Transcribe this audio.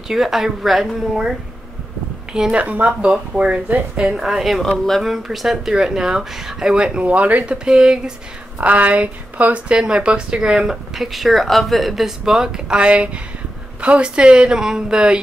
I read more in my book. Where is it? And I am 11% through it now. I went and watered the pigs. I posted my Bookstagram picture of this book. I posted the